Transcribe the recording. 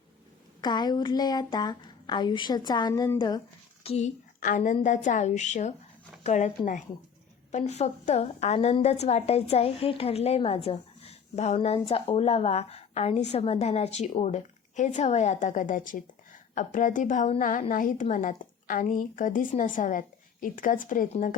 काय उरलंय आता, आयुष्याचा आनंद की आनंदाचं आयुष्य कळत नाही. पण फक्त आनंदच वाटायचाय हे ठरलंय माझं. भावनांचा ओलावा आणि समाधानाची ओढ हेच हवंय आता कदाचित. अपराधी भावना नाहीत मनात आणि कधीच नसाव्यात इतकाच प्रयत्न.